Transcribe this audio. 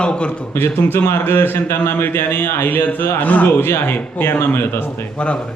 करतो. म्हणजे तुमचं मार्गदर्शन त्यांना मिळते आणि अहिल्याचं अनुभव जे आहे ते यांना मिळत असतंय. बरोबर आहे.